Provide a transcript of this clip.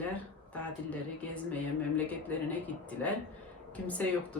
Tatilleri gezmeye, memleketlerine gittiler. Kimse yoktu.